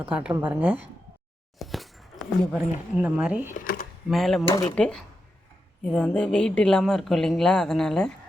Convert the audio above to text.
காட்டுறேன் பாருங்கள். இங்கே பாருங்கள், இந்த மாதிரி மேலே மூடிட்டு இது வந்து வெயிட் இல்லாமல் இருக்கும் இல்லைங்களா, அதனால்.